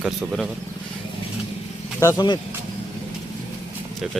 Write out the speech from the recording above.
કરશું, બરાબર? તા સુમિત.